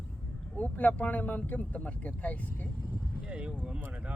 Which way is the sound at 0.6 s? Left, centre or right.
Left.